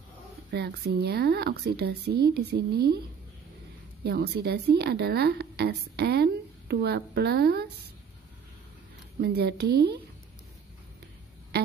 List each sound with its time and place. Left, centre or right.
0.5 s a woman's voice: right
4.0 s a woman's voice: right
9.2 s a woman's voice: right